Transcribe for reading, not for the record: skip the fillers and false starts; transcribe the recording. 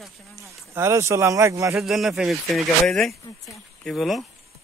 আরে চলো আমরা এক মাসের জন্য প্রেমিক প্রেমিকা হয়ে যাই। কি বলো?